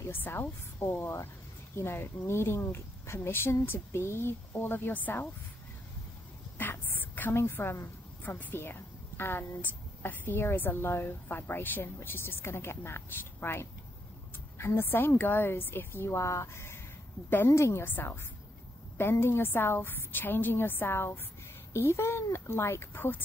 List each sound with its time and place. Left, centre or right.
0.1 s a woman's voice: left
6.6 s a sound: left
7.3 s a woman's voice: left
8.2 s a woman's voice: left
9.6 s a woman's voice: left
17.8 s a woman's voice: left